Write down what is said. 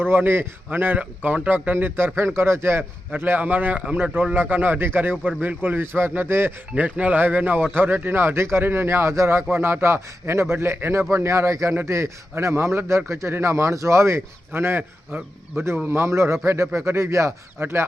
તોડવાની અને કોન્ટ્રાક્ટરની તરફેણ કરે છે. એટલે અમને ટોલ નાકાના અધિકારી ઉપર બિલકુલ વિશ્વાસ નથી. નેશનલ હાઈવેના ઓથોરિટીના અધિકારીને ત્યાં હાજર રાખવાના હતા, એને બદલે એને પણ ત્યાં રાખ્યા નથી અને મામલતદાર કચેરીના માણસો આવી અને બધું મામલો રફે દફે કરી ગયા. એટલે.